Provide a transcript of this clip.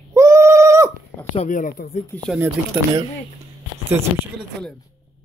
עכשיו יאללה, תחזיקי שאני אדליק את הנר. תמשיכי לצלם.